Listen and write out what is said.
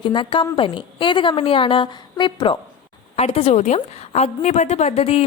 Company ഏത് കമ്പനിയാണ്? വിപ്രോ. അടുത്ത ചോദ്യം, അഗ്നിപഥ് പദ്ധതിയിൽ.